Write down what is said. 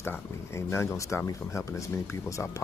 Stop me. Ain't nothing gonna stop me from helping as many people as I possibly.